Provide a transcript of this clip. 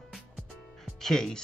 Case.